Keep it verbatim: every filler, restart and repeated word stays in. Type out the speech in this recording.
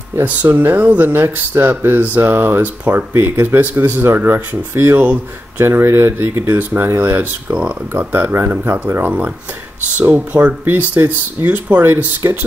Yeah, so now the next step is, uh, is part B, because basically this is our direction field generated. You could do this manually. I just go, got that random calculator online. So part B states, use part A to sketch